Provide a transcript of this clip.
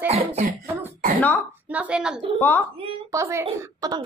से धनुष। न। न से नल। प। प से पतंग।